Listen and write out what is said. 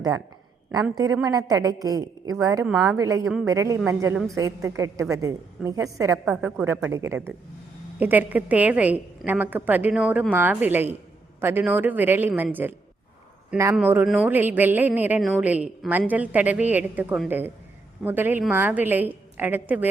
தான். நாம் திருமண தடைக்கு இவ்வாறு மாவிலையும் விரலி மஞ்சளும் சேர்த்து கட்டுவது மிக சிறப்பாக கூறப்படுகிறது. இதற்கு தேவை நமக்கு 11 மாவிலை, 11 விரலி மஞ்சள். நாம் ஒரு நூலில், வெள்ளை நிற நூலில் மஞ்சள் தடவி எடுத்துக்கொண்டு முதலில் மாவிலை, அடுத்து.